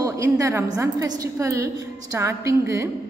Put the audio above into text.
In the Ramzan festival starting.